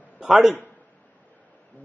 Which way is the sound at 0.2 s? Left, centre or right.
Centre.